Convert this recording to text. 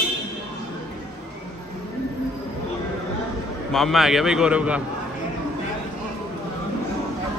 मामा आ गया भाई गौरव का।